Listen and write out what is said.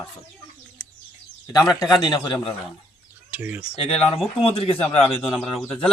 এটা আমরা টাকা দিই না করে আমরা না। ঠিক আছে। এগুলো আমরা মুখ্যমন্ত্রীর কাছে আমরা আবেদন, আমরা জেলা।